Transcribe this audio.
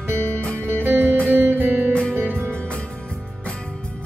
(no speech)